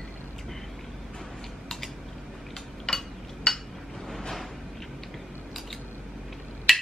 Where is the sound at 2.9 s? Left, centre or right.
Centre.